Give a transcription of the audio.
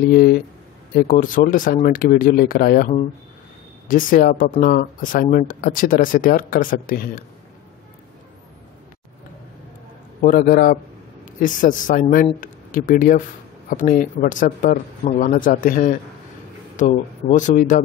लिए एक और सोल्ड असाइनमेंट की वीडियो लेकर आया हूं, जिससे आप अपना असाइनमेंट अच्छी तरह से तैयार कर सकते हैं। और अगर आप इस असाइनमेंट की पीडीएफ अपने व्हाट्सएप पर मंगवाना चाहते हैं तो वो सुविधा।